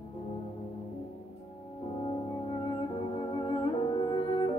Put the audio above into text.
(no speech)